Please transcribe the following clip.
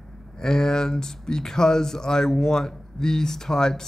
And because I want these types